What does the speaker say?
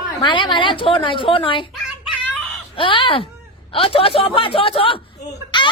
มาแล้วมาแล้วโชว์หน่อยโชว์หน่อย เออ เออโชว์โชว์พ่อโชว์โชว์